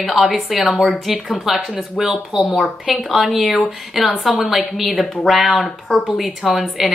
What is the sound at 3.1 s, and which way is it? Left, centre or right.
Speech, centre.